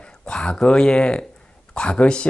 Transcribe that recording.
과거.